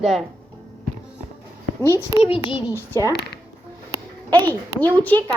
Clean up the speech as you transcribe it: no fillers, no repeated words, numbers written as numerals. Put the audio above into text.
Nic nie widzieliście. Ej, nie uciekaj!